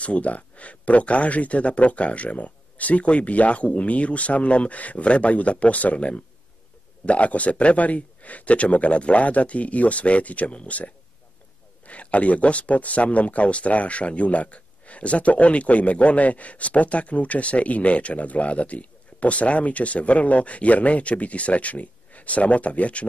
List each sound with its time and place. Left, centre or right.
0.0 s speech: left